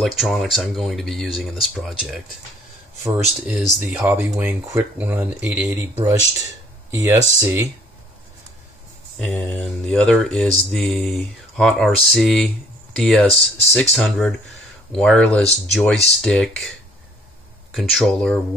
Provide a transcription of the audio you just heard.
Electronics I'm going to be using in this project. First is the Hobbywing Quicrun 880 brushed ESC, and the other is the HotRC DS600 wireless joystick controller.